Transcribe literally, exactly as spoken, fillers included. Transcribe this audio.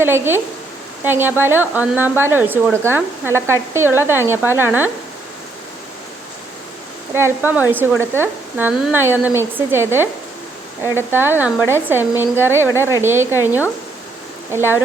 ഇതിലേക്ക് തേങ്ങാപ്പാൽ ഒന്നാം പാൽ ഒഴിച്ചു കൊടുക്കാം. നല്ല കട്ടിയുള്ള തേങ്ങാപ്പാലാണ്. ഒരല്പം ഒഴിച്ചു കൊടുത്ത് നന്നായി ഒന്ന് മിക്സ് ചെയ്ത് എടുത്താൽ നമ്മുടെ ചെമ്മീൻ കറി ഇവിടെ റെഡിയായി കഴിഞ്ഞു. എല്ലാവരും.